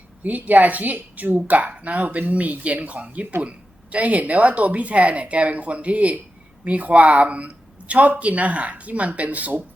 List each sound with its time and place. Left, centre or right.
0.2 s a woman's voice: right